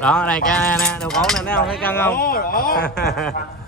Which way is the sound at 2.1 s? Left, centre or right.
Left.